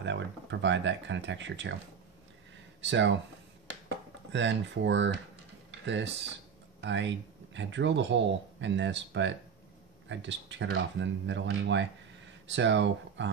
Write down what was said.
That would provide that kind of texture too. So then for this, I had drilled a hole in this, but I just cut it off in the middle anyway. So